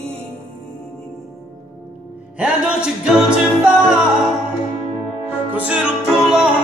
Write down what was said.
And don't you go too far, 'cause it'll pull on.